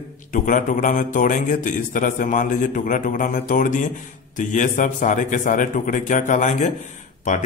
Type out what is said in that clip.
टुकड़ा टुकड़ा में तोड़ेंगे तो इस तरह से मान लीजिए टुकड़ा टुकड़ा में तोड़ दिए तो ये सब सारे के सारे टुकड़े क्या कहलाएंगे?